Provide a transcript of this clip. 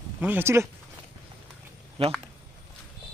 Mulai cik le. Lo.